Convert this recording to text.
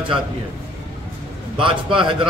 चाहती है। भाजपा हैदराबाद।